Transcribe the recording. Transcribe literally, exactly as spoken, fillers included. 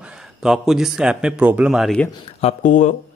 तो आपको जिस ऐप में प्रॉब्लम आ रही है आपको वो।